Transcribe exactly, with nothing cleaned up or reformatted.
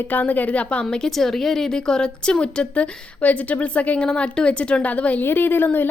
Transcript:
ക്കാന്ന് കരുതി. അപ്പോൾ അമ്മയ്ക്ക് ചെറിയ രീതിയിൽ കുറച്ച് മുറ്റത്ത് വെജിറ്റബിൾസൊക്കെ ഇങ്ങനെ നട്ടു വെച്ചിട്ടുണ്ട്. അത് വലിയ രീതിയിലൊന്നുമില്ല.